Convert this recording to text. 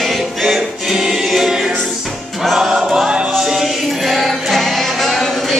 50 years while watching their family.